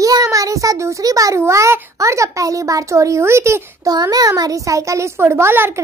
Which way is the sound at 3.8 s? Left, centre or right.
Right.